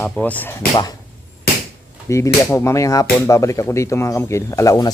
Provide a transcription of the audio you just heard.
Tapos, ano pa? Bibili ako mamayang hapon, babalik ako dito mga kamukil, alauna.